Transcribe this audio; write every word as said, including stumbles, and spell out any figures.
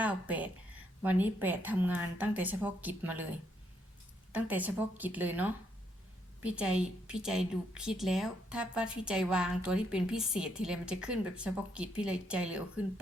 ก้า แปด วันนี้แปดทำงานตั้งแต่เฉพาะกิจมาเลย ตั้งแต่เฉพาะกิจเลยเนาะ พี่ใจพี่ใจดูคิดแล้ว ถ้าว่าพี่ใจวางตัวที่เป็นพิเศษทีไรมันจะขึ้นแบบเฉพาะกิจพี่เลยใจเลยเอาขึ้น